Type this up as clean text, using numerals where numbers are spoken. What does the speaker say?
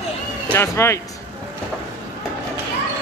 That's right.